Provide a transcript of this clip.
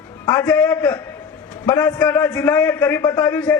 આજે એક બનાસકાંઠા જિલ્લાએ કરી બતાવ્યું છે.